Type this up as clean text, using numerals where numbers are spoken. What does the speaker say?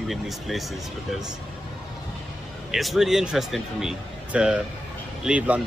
In these places because it's really interesting for me to leave London.